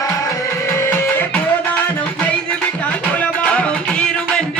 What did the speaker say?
கோதானம் செய்து விட்டால் குலபாவம் தீரும் என்று.